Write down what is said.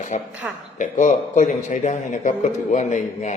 ครับ ค่ะ แต่ก็ยังใช้ได้นะครับ ก็ถือว่าในงาน